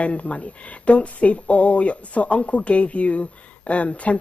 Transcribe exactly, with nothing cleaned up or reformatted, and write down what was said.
Money. Don't save all your, so uncle gave you um, ten.